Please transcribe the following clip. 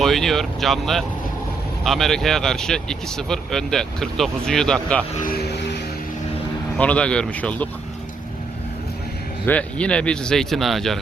Oynuyor canlı. Amerika'ya karşı 2-0 önde, 49. dakika. Onu da görmüş olduk. Ve yine bir zeytin ağacı.